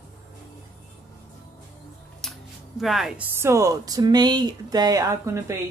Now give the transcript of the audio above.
Right, so to me they are going to be